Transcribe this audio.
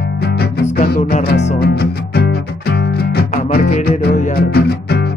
Buscando una razón, amar, querer, odiar.